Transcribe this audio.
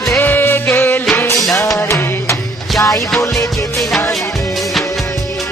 গেলি না রে, যাই বলে যেতে নাই রে।